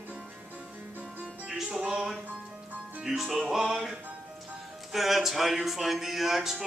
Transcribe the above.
Use the log, use the log. That's how you find the exponent.